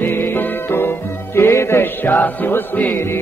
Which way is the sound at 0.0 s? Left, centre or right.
Left.